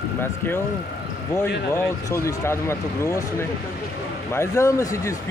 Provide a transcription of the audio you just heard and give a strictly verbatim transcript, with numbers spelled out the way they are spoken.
Mas que eu vou e volto, sou do estado do Mato Grosso, né? Mas amo esse desfile.